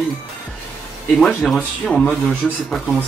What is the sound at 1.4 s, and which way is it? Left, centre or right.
Speech, centre.